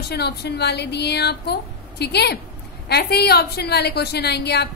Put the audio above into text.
Question option वाले दिए हैं आपको, ठीक है। ऐसे ही ऑप्शन वाले क्वेश्चन आएंगे आप।